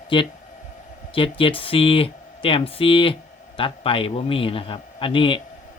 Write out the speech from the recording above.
7 7 7 4แต้ม4ตัดไปบ่มีนะครับ อันนี้